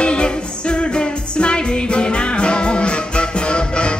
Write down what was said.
Yes, sir, that's my baby now.